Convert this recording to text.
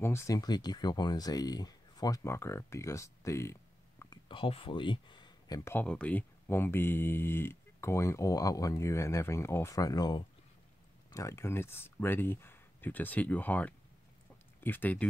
Won't simply give your opponents a force marker, because they hopefully and probably won't be going all out on you and having all front row units ready to just hit you hard. If they do